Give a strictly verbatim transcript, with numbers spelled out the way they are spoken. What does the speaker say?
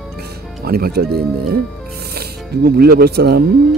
많이 발달되어 있네. 누구 물려볼 사람?